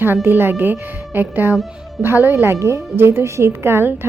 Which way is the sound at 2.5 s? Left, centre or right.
Right.